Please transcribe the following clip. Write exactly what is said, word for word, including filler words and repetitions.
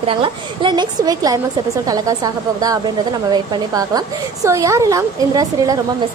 இல்லை next week climax episode telecast ஆக போகுதா அப்படின்றத நம்ம வெயிட் பண்ணி பார்க்கலாம். ஸோ யாரெல்லாம் இந்திரா சீரியலை ரொம்ப மிஸ்